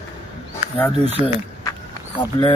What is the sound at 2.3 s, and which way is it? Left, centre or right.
Speech, centre.